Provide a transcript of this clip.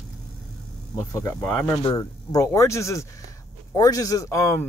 Motherfucker, bro. I remember, bro, Origins is.